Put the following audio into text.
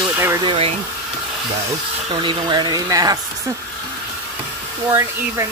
What they were doing. No. They weren't even wearing any masks. Weren't even